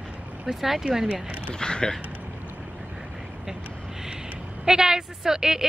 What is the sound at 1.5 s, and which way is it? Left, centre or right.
Speech, centre.